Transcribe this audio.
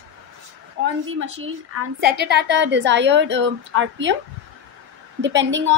On the machine and set it at a desired RPM depending on.